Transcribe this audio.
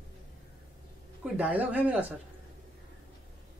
कोई डायलॉग है मेरा सर?